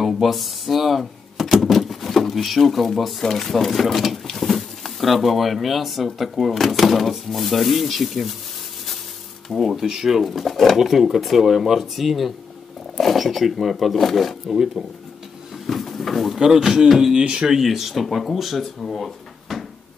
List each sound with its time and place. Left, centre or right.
0.0 s a sound: centre
2.6 s speech: centre
9.5 s speech: centre
10.8 s speech: centre
15.5 s a sound: centre
16.3 s speech: centre
17.2 s speech: centre
17.6 s speech: centre
18.8 s drawer open or close: centre